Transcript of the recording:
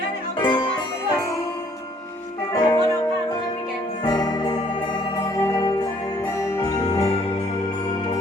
เอาผ้าไปด้วย เอาผ้าด้วยพี่แก